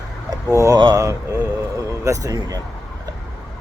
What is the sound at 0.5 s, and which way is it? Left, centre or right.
Speech, right.